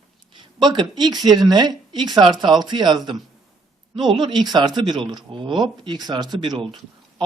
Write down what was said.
Bakın x yerine x artı 6 yazdım. Ne olur? X artı 1 olur. Hop, x artı 1 oldu.